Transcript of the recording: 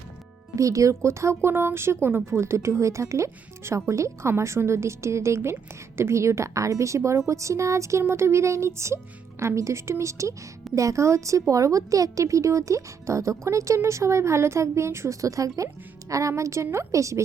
ভিডিওর কোথাও কোনো অংশে কোনো ভুল ত্রুটি হয়ে থাকলে সকলে ক্ষমা সুন্দর দৃষ্টিতে দেখবেন। তো ভিডিওটা আর বেশি বড় করছি না, আজকের মতো বিদায় নিচ্ছি। আমি দুষ্টু মিষ্টি, দেখা হচ্ছে পরবর্তী একটি ভিডিওতে। ততক্ষণের জন্য সবাই ভালো থাকবেন, সুস্থ থাকবেন, আর আমার জন্য বেশি বেশি।